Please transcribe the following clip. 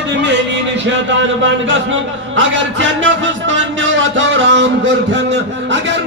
میلی نہٕ شیطان بنٛد گژھنُک۔ اگر ژےٚ نفس پننیو اتھو رام کوٚرتھن نہٕ، اگر